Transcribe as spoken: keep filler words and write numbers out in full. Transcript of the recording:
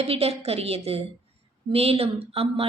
அளவிடற்கரியது. மேலும் அம்ம.